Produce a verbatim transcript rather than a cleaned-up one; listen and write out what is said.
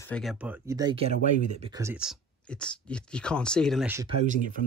Figure, but they get away with it because it's it's you, you can't see it unless you're posing it from.